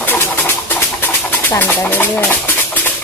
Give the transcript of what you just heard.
สั่นไปเรื่อยๆ